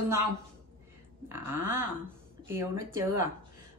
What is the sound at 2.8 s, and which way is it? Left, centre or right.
Speech, right.